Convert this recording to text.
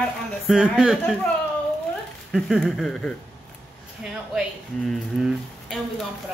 On the side of the road. Can't wait. And we're gonna put